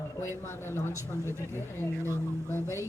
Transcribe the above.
ஓஎம்ஆரில் launch பண்ணுறதுக்கு. And very.